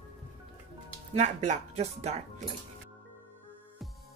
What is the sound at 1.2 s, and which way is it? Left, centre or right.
Speech, right.